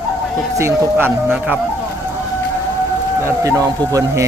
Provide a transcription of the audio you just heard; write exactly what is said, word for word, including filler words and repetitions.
ทุกสิ่งทุกอันนะครับ ญาติพี่น้องผู้เพิ่นแห่